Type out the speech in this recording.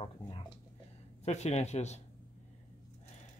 Now, 15 inches.